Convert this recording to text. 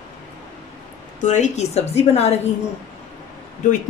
तुरई की सब्ज़ी बना रही हूँ जो।